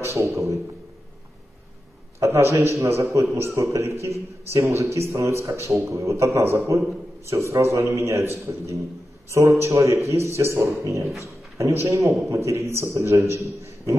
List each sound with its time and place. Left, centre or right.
0.0 s a man's voice: right
2.1 s a man's voice: right